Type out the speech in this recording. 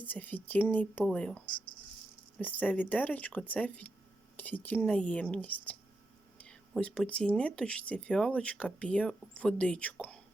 Фітільний полив. Ось це відеречко — це фітільна ємність. Ось по цій ниточці фіалочка п'є водичку.